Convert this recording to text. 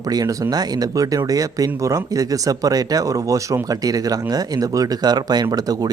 அப்படின்னு சொன்னால் இந்த வீட்டினுடைய பின்புறம் இதுக்கு செப்பரேட்டாக ஒரு வாஷ்ரூம் கட்டியிருக்கிறாங்க. இந்த வீட்டுக்காரர் பயன்படுத்தக்கூடிய.